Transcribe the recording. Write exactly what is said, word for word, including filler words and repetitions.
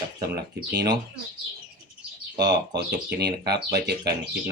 ครับสำหรับคลิปนี้เนาะ ก็ขอจบแค่นี้นะครับ ไว้เจอกันคลิปหน้า